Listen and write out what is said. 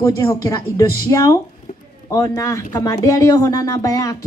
Kũnjĩhokera indo ciao ona Kamande arĩ oho na namba yake.